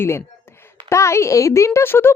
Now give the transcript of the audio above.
দিলেন। তাই এই দিনটা শুধু।